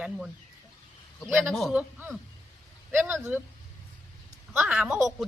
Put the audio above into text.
นมน เรียนหนังสือ เรียนหนังสือม.5 ม.6 พุ่น